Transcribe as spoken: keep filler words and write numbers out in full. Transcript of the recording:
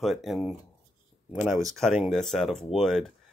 Put in when I was cutting this out of wood.